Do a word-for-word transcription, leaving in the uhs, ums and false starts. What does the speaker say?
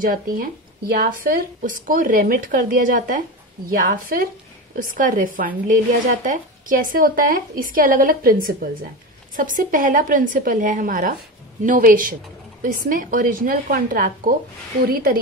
जाती हैं, या फिर उसको रेमिट कर दिया जाता है, या फिर उसका रिफंड ले लिया जाता है। कैसे होता है, इसके अलग अलग प्रिंसिपल्स हैं। सबसे पहला प्रिंसिपल है हमारा नोवेशन। इसमें ओरिजिनल कॉन्ट्रैक्ट को पूरी तरीके।